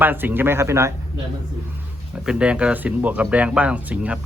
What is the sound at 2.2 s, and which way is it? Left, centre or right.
Speech, centre.